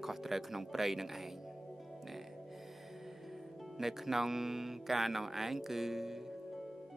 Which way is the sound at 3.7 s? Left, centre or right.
Centre.